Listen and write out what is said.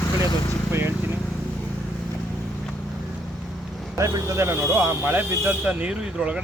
ಅದೊಂದು ಚಿಕ್ಕ ಹೇಳ್ತೀನಿ. ಮಳೆ ಬೀಳ್ತದಲ್ಲ ನೋಡು, ಆ ಮಳೆ ಬಿದ್ದಂಥ ನೀರು ಇದ್ರೊಳಗಡೆ.